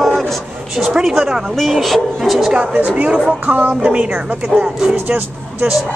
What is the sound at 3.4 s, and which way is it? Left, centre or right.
Music, right.